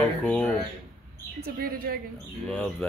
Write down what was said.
Cool. It's a bearded dragon. I love that.